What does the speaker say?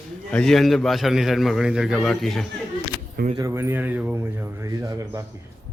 હજી અંદર પાછળની સાઈડમાં ઘણી દરગાહ બાકી છે. તો મિત્રો, બન્યા રહેજો, બહુ મજા આવશે. હજી તો આગળ બાકી છે.